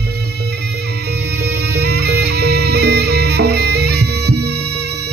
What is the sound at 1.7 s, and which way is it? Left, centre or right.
Music, right.